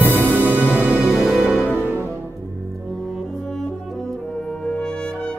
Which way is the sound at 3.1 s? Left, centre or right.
Centre.